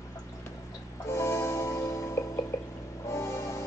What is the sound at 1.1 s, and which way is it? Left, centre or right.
Music, left.